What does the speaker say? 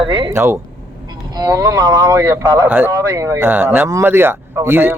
అవు. ముందు మా మామకి చెప్పాలా, తర్వాత ఈమెకి చెప్పాలా? నెమ్మదిగా.